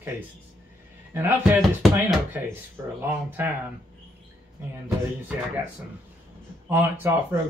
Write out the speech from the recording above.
Cases. And I've had this Plano case for a long time, and you can see I got some Onyx off-road.